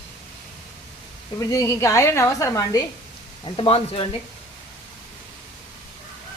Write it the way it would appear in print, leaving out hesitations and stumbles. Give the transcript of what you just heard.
ఇప్పుడు దీనికి ఇంకా ఐరన్ అవసరమా అండి? ఎంత బాగుంది చూడండి.